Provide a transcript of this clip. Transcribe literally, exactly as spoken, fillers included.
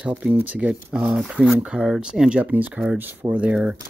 Helping to get uh, Korean cards and Japanese cards for their